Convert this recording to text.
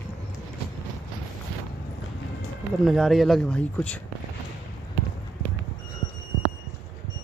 मतलब नज़ारे अलग है भाई कुछ।